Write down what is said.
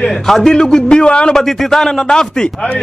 Haddii la gudbiyo waanu badititaana na dhaafti.